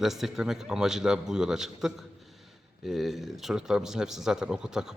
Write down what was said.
Desteklemek amacıyla bu yola çıktık. Çocuklarımızın hepsi zaten okul takım.